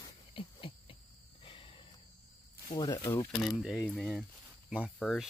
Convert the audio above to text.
What an opening day, man. My first